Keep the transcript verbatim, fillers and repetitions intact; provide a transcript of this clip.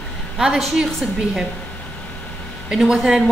هذا شو يقصد بيها؟ انه مثلا.